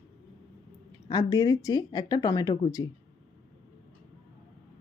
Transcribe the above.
আর দিয়ে দিচ্ছি একটা টমেটো কুচি।